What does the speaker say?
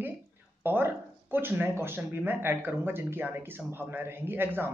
और कुछ नए क्वेश्चन भी मैं ऐड करूंगा जिनकी आने की संभावनाएं रहेंगी एग्जाम।